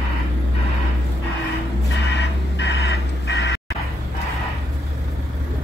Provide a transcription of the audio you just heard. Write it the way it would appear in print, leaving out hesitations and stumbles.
(no speech)